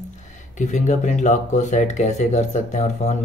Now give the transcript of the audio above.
कि fingerprint lock को set कैसे कर सकते हैं और फ़ोन।